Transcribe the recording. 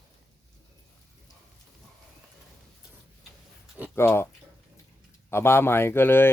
ก็ เอามาใหม่ก็เลย